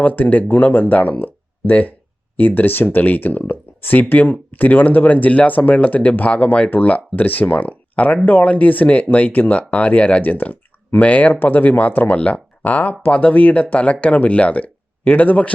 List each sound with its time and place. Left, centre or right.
0.0 s speech: left